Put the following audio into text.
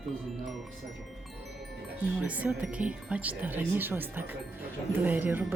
Ну, ось такий, бачите, раніше ось так двері робили.